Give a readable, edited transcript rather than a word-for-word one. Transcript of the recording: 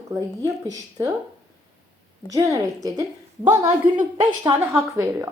Yapıştı. Generate dedim. Bana günlük 5 tane hak veriyor.